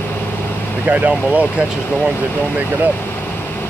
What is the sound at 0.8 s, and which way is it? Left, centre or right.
Speech, right.